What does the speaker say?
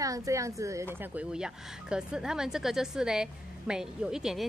像这样子，有点像鬼屋一样。可是他们这个就是嘞，有一点点。